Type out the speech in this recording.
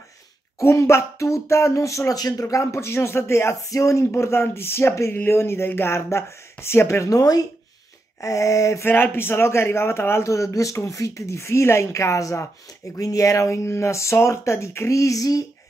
Combattuta non solo a centrocampo, ci sono state azioni importanti sia per i Leoni del Garda sia per noi. Feralpi Salò che arrivava tra l'altro da due sconfitte di fila in casa e quindi era in una sorta di crisi.